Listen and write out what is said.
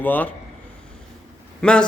Var. Mənzil.